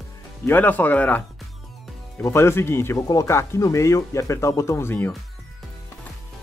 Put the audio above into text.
E olha só, galera. Eu vou fazer o seguinte, eu vou colocar aqui no meio e apertar o botãozinho.